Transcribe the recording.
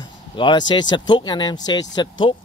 Gọi là xe xịt thuốc nha anh em, xe xịt thuốc.